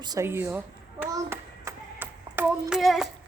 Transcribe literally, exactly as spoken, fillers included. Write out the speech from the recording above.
Sayıyor. On. On bir.